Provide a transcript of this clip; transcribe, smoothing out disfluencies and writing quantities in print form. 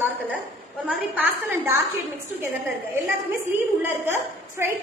Colour, ஒரு மாதிரி pastel and dark shade mix டுகெதர்ல இருக்கு. எல்லாத்துக்குமே ஸ்லீவ் உள்ள இருக்கு. ஸ்ட்ரைட்.